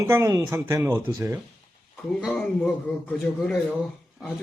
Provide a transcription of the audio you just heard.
건강 상태는 어떠세요? 건강은 뭐 그저 그래요. 아주.